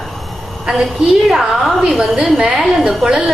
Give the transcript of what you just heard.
அந்த கீழே ஆவி வந்து மேலே அந்த குழல்ல.